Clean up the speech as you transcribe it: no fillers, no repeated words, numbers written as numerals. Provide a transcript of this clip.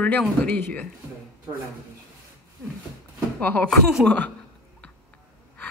是量子力学。对，就是量子力学。嗯，哇，好酷啊！